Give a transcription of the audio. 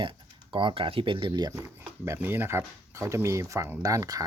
กรองอากาศที่เป็นเหลี่ยมๆแบบนี้นะครับเขาจะมีฝั่งด้านขา